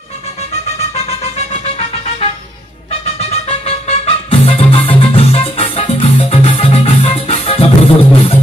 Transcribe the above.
చప్పట్లు కొడుతూ.